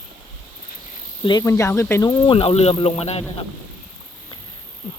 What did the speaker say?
Lake มันยาวขึ้นไปนู่น เอาเรือมันลงมาได้ด้วยครับ